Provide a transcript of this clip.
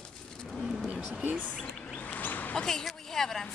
There's a piece. Okay, here we have it. I'm